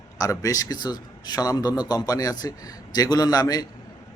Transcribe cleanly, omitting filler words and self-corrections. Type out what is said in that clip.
আর বেশ কিছু স্বনামধন্য কোম্পানি আছে যেগুলোর নামে।